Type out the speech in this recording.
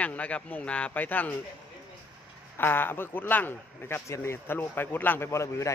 งนะครับ มุ่งหน้าไปทาง อำเภอกุดลังนะครับ เส้นนี้ทะลุไปกุดลังไปบรบือได้